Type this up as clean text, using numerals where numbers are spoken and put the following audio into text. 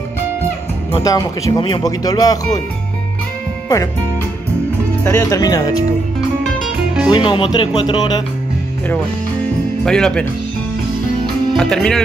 Notábamos que se comía un poquito el bajo y bueno, tarea terminada, chicos. Tuvimos como 3-4 horas, pero bueno, valió la pena. A terminar.